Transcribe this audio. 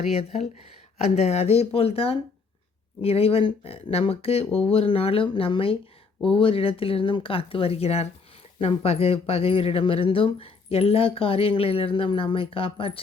மாறியதால் அதே போல்தான் இறைவன் நமக்கு ஒவ்வொரு நாளும் நம்மை ஒவ்வொரு இடத்திலிருந்தும் காத்து வருகிறார். நம் பகைவரிடமிருந்தும் எல்லா காரியங்களிலிருந்தும் நம்மை காப்பாற்றி.